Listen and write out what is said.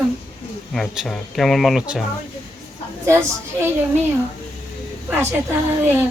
আচ্ছা, কেমন মানুষ চান? জাস্ট সেইরকমই হোক, পাশে তাহলে।